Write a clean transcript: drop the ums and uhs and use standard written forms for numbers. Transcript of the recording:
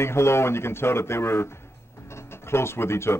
Hello, and you can tell that they were close with each other.